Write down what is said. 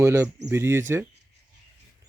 ময়লা বেরিয়েছে।